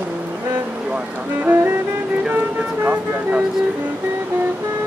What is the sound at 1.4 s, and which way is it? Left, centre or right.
Music, right.